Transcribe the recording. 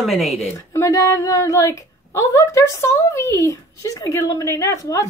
Eliminated. And my dad are like, oh look, there's Salvi. She's gonna get eliminated next. Watch.